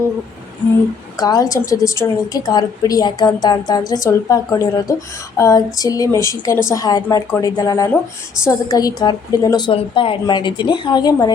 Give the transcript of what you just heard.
ಕಾಲು ಚಮಚದಷ್ಟು ನನಗೆ ಖಾರದ ಪುಡಿ. ಯಾಕಂತ ಅಂತ ಅಂದರೆ ಸ್ವಲ್ಪ ಹಾಕ್ಕೊಂಡಿರೋದು. ಚಿಲ್ಲಿ ಮೆಣಸಿನ್ಕಾಯಿನೂ ಸಹ ಆ್ಯಡ್ ಮಾಡ್ಕೊಂಡಿದ್ದೆನಲ್ಲ ನಾನು. ಸೊ ಅದಕ್ಕಾಗಿ ಖಾರದ ಪುಡಿ ನಾನು ಸ್ವಲ್ಪ ಆ್ಯಡ್ ಮಾಡಿದ್ದೀನಿ. ಹಾಗೆ ಮನೆ.